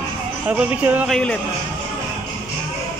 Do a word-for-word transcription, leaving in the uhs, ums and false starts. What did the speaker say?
Papapicture na kayo ulit.